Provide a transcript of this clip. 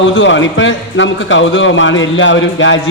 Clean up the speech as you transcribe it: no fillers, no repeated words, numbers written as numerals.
കൗതുകമാണ്. ഇപ്പോൾ നമുക്ക് കൗതുകമാണ് എല്ലാവരും.